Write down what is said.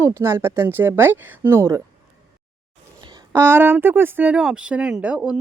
145/100. ആറാമത്തെ ക്വസ്റ്റിനൊരു ഓപ്ഷൻ ഉണ്ട്.